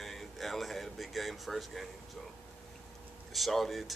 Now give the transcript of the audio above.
Allen had a big game the first game, so Shaw did.